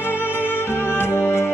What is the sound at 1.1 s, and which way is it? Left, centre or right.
Music, left.